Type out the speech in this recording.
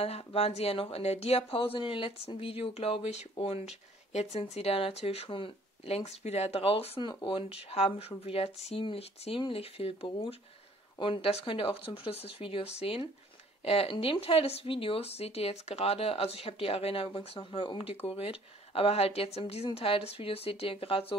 Waren sie ja noch in der Diapause in dem letzten Video, glaube ich. Und jetzt sind sie da natürlich schon längst wieder draußen und haben schon wieder ziemlich, ziemlich viel Brut. Und das könnt ihr auch zum Schluss des Videos sehen. In dem Teil des Videos seht ihr jetzt gerade, also ich habe die Arena übrigens noch neu umdekoriert, aber halt jetzt in diesem Teil des Videos seht ihr gerade so,